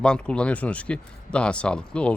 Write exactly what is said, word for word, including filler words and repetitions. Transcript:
Bant kullanıyorsunuz ki daha sağlıklı olsun.